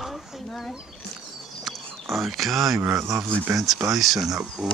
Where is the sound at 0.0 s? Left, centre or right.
Centre.